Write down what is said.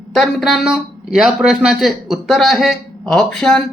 तर मित्रांनो, या प्रश्नाचे उत्तर आहे ऑप्शन.